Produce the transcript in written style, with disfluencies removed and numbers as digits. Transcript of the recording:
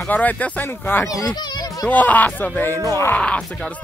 Agora vai até sair no carro aqui. Nossa, velho. Nossa, cara.